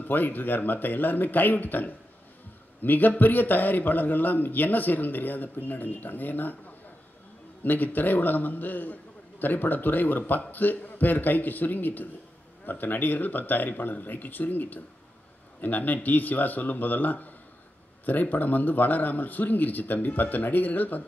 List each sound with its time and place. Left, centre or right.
0.0 s a man's voice: left
7.6 s a man's voice: left